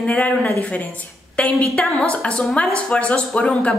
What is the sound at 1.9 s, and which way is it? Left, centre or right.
A woman's voice, centre.